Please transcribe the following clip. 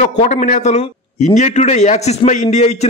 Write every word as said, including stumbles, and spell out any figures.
కూటమి నేతలు India Today, Axis My India ఇచ్చిన.